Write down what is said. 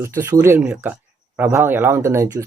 చూస్తే సూర్యుని యొక్క ప్రభావం ఎలా ఉంటుందని చూస్తే.